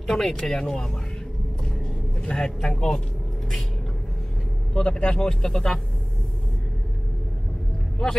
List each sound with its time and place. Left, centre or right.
0.0 s speech: centre
1.6 s vehicle: centre
4.7 s speech: left